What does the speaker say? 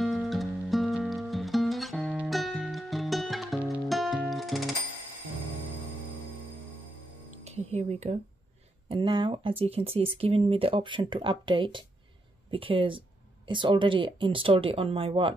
Okay, here we go. And now, as you can see, it's giving me the option to update because it's already installed it on my watch.